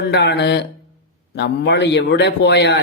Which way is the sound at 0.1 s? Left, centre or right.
Left.